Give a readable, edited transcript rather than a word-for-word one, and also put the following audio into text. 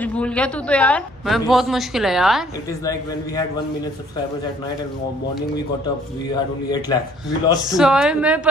भूल गया तू तो यार, मैं बहुत मुश्किल है यार। It is like when we had 1 million subscribers at night and morning we got up, we had only 8 lakh. We lost 2. Sorry, मैं।